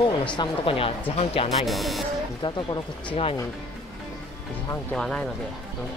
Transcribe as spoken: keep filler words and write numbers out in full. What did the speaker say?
ホームの下のところには自販機はないよ。見たところこっち側に自販機はないので、